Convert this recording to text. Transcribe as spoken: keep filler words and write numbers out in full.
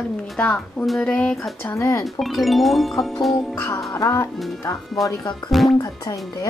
입니다. 오늘의 가차는 포켓몬 카푸카라입니다. 머리가 큰 가차인데요.